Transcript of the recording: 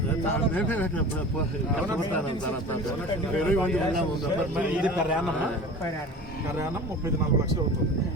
మేమే కష్టపడతాను సార్. 20 మంది ఉన్నాము. ఇది per annum 34 లక్షలు అవుతుంది.